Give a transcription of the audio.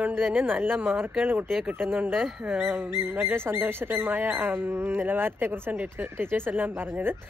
അതുകൊണ്ട് തന്നെ നല്ല മാർക്കുകൾ കുട്ടിയെ കിട്ടുന്നുണ്ട്. വളരെ സന്തോഷകരമായ നിലവാരത്തെക്കുറിച്ചാണ് ടീച്ചേഴ്സെല്ലാം പറഞ്ഞത്.